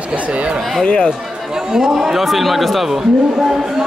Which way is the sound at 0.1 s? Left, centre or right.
Right.